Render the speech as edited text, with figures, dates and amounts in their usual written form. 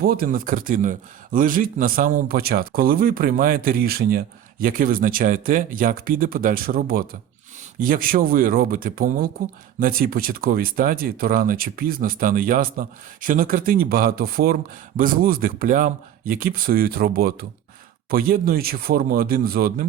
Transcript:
Роботи над картиною лежить на самому початку, коли ви приймаєте рішення, яке визначає те, як піде подальша робота. Якщо ви робите помилку на цій початковій стадії, то рано чи пізно стане ясно, що на картині багато форм, безглуздих плям, які псують роботу. Поєднуючи форми один з одним,